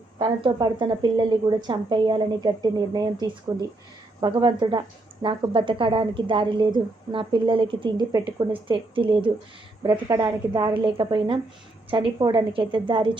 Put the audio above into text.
తనతో పాటు తన పిల్లల్ని కూడా చంపేయాలని గట్టి నిర్ణయం తీసుకుంది. భగవంతుడా, నాకు బతకడానికి దారి లేదు, నా పిల్లలకి తిండి పెట్టుకునే శక్తి లేదు, బ్రతకడానికి దారి లేకపోయినా చనిపోవడానికైతే దారి.